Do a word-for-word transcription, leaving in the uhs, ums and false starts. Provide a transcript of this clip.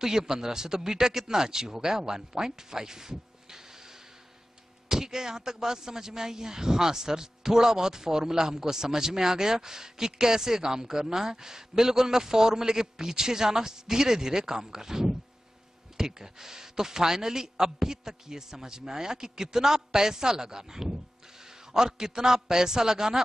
तो ये पंद्रह से, तो बीटा कितना अचीव हो गया, one point five. ठीक है, यहां तक बात समझ में आई है? हाँ सर, थोड़ा बहुत फॉर्मूला हमको समझ में आ गया कि कैसे काम करना है। बिल्कुल मैं फॉर्मूले के पीछे जाना, धीरे धीरे काम कर रहा हूं। ठीक है, तो फाइनली अभी तक ये समझ में आया कि कितना पैसा लगाना और कितना पैसा लगाना।